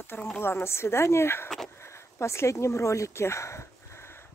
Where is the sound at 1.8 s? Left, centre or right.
Left.